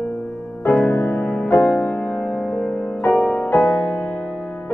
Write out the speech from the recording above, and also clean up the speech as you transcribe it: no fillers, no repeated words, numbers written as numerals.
(no speech)